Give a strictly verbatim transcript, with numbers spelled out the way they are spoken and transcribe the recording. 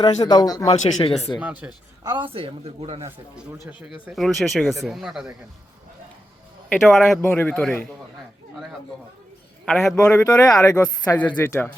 আসছে, তাও মাল শেষ হয়ে গেছে। মাল শেষ। আর আছে আমাদের গোডাউনে আছে, রোল শেষ হয়ে গেছে। রোল শেষ হয়ে গেছে। ওড়নাটা দেখেন। এটাও আড়াই হাত বহরের ভিতরে। বহর, হ্যাঁ, আড়াই হাত বহর। আড়াই হাত বহরের ভিতরে আড়াই গজ সাইজের যেটা।